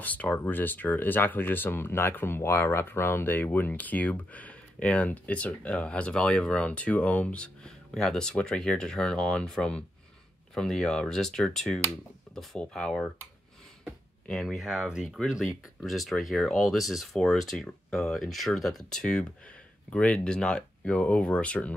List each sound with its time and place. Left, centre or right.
0.0 s speech: left
14.3 s speech: centre
14.6 s speech: centre